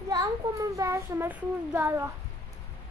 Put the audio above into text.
Yaanko man beres na may sugar.